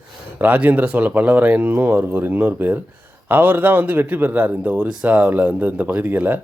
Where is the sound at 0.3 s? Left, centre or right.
Right.